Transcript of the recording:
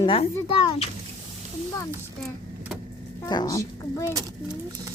Kırmızıdan. Bundan işte. Tamam. Yanlışlıkla bu ezilmiş.